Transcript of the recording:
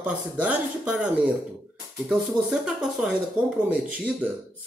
Capacidade de pagamento. Então, se você está com a sua renda comprometida,